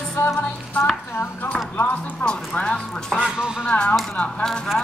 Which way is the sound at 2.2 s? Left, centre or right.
Centre.